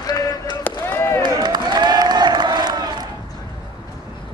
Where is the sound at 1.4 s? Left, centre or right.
Right.